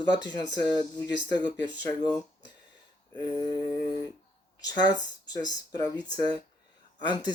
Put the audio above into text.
2021 czas przez prawicę.